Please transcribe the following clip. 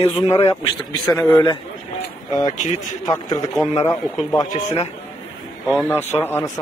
Mezunlara yapmıştık bir sene öyle. Kilit taktırdık onlara okul bahçesine. Ondan sonra anısı.